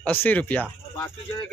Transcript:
80 रुपया। बाकी।